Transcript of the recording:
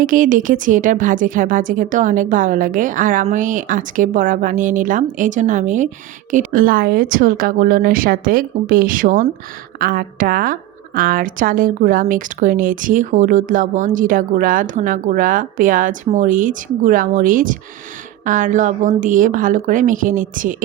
অনেকেই দেখেছি এটার ভাজি খায়, ভাজি খেতে অনেক ভালো লাগে। আর আমি আজকে বড়া বানিয়ে নিলাম। এই জন্য আমি লাউয়ের ছোলকাগুলোর সাথে বেসন, আটা আর চালের গুঁড়া মিক্সড করে নিয়েছি। হলুদ, লবণ, জিরা গুঁড়া, ধনা গুঁড়া, পেঁয়াজ, মরিচ, গুঁড়া মরিচ আর লবণ দিয়ে ভালো করে মেখে নিচ্ছি।